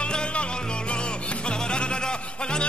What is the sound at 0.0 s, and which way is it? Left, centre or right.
Music, left.